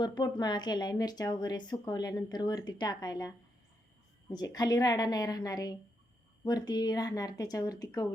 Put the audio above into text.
वर पोटमाळा केला आहे, मिरच्या वगैरे सुकवल्यानंतर वरती टाकायला, म्हणजे खाली राडा नाही राहणार आहे, वरती राहणार, त्याच्यावरती.